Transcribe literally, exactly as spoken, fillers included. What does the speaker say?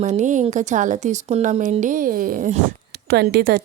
అని ఇంకా చాలా తీసుకున్నామండి. Twenty thirty.